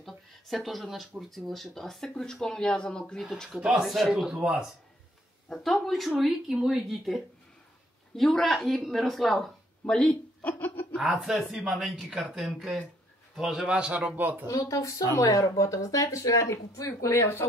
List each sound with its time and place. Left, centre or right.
0.0 s a sound: centre
1.3 s speech: centre
3.5 s speech: centre
5.5 s speech: centre
9.8 s speech: centre
10.4 s a sound: left
11.0 s speech: centre
13.4 s a man's voice: centre
14.5 s speech: left
17.1 s speech: left